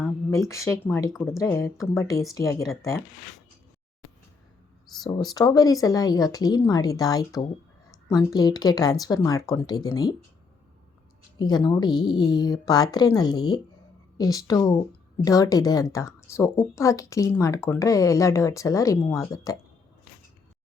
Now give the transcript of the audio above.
Milk shake ಮಾಡಿ ಕುಡಿದ್ರೆ ತುಂಬ ಟೇಸ್ಟಿಯಾಗಿರುತ್ತೆ. ಸೊ ಸ್ಟ್ರಾಬೆರೀಸ್ ಎಲ್ಲ ಈಗ ಕ್ಲೀನ್ ಮಾಡಿದ್ದಾಯಿತು. ಒಂದು ಪ್ಲೇಟ್ಗೆ ಟ್ರಾನ್ಸ್ಫರ್ ಮಾಡ್ಕೊತಿದ್ದೀನಿ. ಈಗ ನೋಡಿ, ಈ ಪಾತ್ರೆಯಲ್ಲಿ ಎಷ್ಟು ಡರ್ಟ್ ಇದೆ ಅಂತ. ಸೊ ಉಪ್ಪು ಹಾಕಿ ಕ್ಲೀನ್ ಮಾಡಿಕೊಂಡ್ರೆ ಎಲ್ಲ ಡರ್ಟ್ಸ್ ಎಲ್ಲ ರಿಮೂವ್ ಆಗುತ್ತೆ.